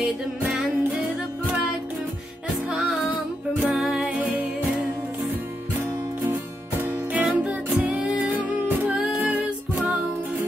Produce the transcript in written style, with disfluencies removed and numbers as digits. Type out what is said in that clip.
They demanded a bridegroom as compromise. And the timbers groaned.